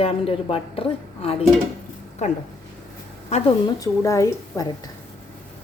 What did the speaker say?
ഗ്രാമിന്റെ ഒരു butter add ചെയ്ത് കൊടുക്കും. കണ്ടോ, അതൊന്ന് ചൂടായി വരട്ടെ.